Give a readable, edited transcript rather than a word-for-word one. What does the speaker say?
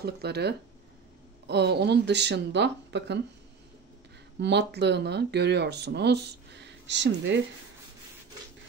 Onun dışında bakın matlığını görüyorsunuz. Şimdi.